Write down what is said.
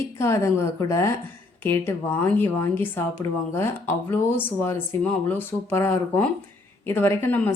பிடிக்காதவங்க கூட கேட்டு வாங்கி வாங்கி சாப்பிடுவாங்க. அவ்வளோ சுவாரஸ்யமாக, அவ்வளோ சூப்பராக இருக்கும். இது வரைக்கும் நம்ம